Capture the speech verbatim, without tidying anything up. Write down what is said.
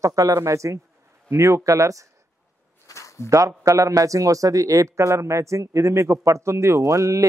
Colour matching, new colours, dark colour matching వస్తుంది. Eight colour matching. ఇది మీకు పడుతుంది ఓన్లీ.